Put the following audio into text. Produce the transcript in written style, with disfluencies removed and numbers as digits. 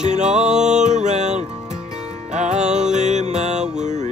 All around, I'll lay my worries.